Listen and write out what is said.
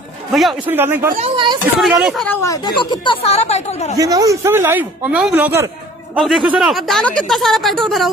भैया इसको निकालना एक बार, इसको निकालो। भरा हुआ है, देखो कितना सारा पेट्रोल भरा। ये मैं हूँ इस समय लाइव और मैं हूँ ब्लॉगर। अब देखो सर आप डालो कितना सारा पेट्रोल भरा।